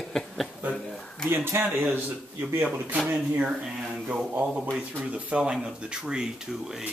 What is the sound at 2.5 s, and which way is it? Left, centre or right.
Speech, right.